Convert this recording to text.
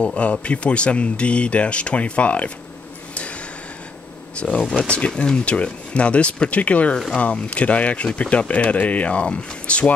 P-47D-25. So let's get into it. Now this particular kit I actually picked up at a swap.